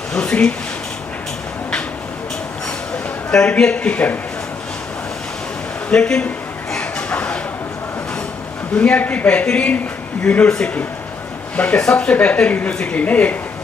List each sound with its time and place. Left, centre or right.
0.1 s speech: centre
3.3 s a woman's voice: centre
5.9 s a sound: centre
8.7 s a woman's voice: left
11.5 s a woman's voice: centre